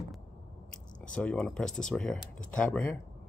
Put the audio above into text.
So you want to press this right here, this tab right here.